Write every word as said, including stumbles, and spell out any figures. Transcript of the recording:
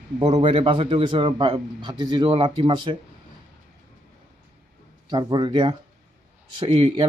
বড় বাইরে বাঁচাতে গেছে, ওরা ভা- ভাতিজিরও লাথি মারছে। তারপরে দিয়া এই।